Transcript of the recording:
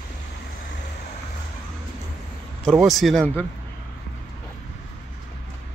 3 cylindres.